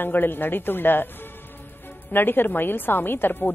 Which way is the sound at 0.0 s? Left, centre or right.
Left.